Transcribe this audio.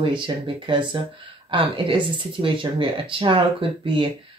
Because it is a situation where a child could be